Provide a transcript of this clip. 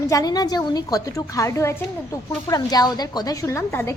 জানি না যে উনি কতটুকু হার্ড হয়েছেন, কিন্তু উপর উপর আমি যা ওদের কথা শুনলাম তা দেখে।